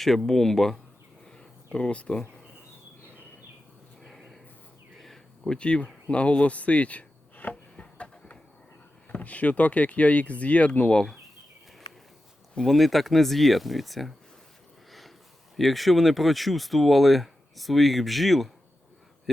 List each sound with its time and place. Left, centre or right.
0.0 s speech: centre
1.4 s a sound: centre
4.0 s a sound: centre
5.5 s speech: left
6.1 s chopping: left
7.5 s a sound: left
9.0 s speech: left
12.6 s speech: centre
15.5 s speech: centre